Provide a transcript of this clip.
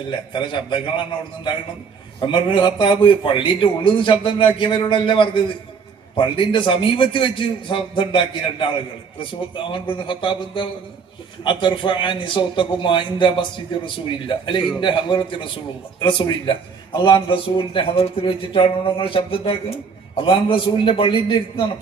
എത്ര ശബ്ദങ്ങളാണ് അവിടെ നിന്ന് ഉണ്ടാകുന്നത്. ഉമർ ബിൻ ഖത്താബ് പള്ളീന്റെ ഉള്ളിൽ നിന്ന് ശബ്ദം ഉണ്ടാക്കിയവരോടല്ല പറഞ്ഞത്, പള്ളിന്റെ സമീപത്ത് വെച്ച് ശബ്ദം ഉണ്ടാക്കി രണ്ടാളുകൾ. ഉമർ ബിൻ ഖത്താബ് എന്താ പറഞ്ഞത്? അതർഫഅനി സൗതകുമാ ഇൻദ മസ്ജിദ് റസൂലില്ല, അല്ലെ ഇൻദ ഹളറത്തി റസൂലില്ല. അള്ളാഹു റസൂലിന്റെ ഹളറത്തിൽ വെച്ചിട്ടാണ് നിങ്ങൾ ശബ്ദം ഉണ്ടാക്കുന്നത്. അള്ളാഹു റസൂലിന്റെ പള്ളിന്റെ അടുത്താണ്.